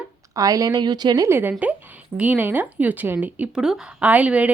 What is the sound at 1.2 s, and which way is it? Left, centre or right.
Speech, right.